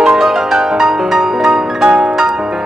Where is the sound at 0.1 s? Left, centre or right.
Centre.